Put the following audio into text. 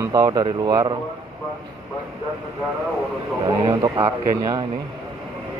Pantau dari luar. Dan ini untuk agennya ini.